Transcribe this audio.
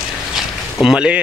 امال إيه؟